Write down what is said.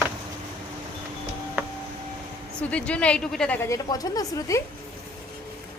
শ্রুতির জন্য এই টুপিটা দেখা যায়, এটা পছন্দ শ্রুতি?